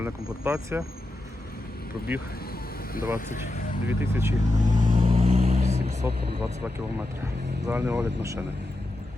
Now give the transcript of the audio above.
Комплектація. Пробіг 22 722 км. Загальний огляд машини.